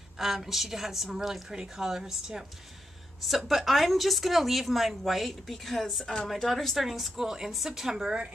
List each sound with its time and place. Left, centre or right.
0.2 s a woman's voice: centre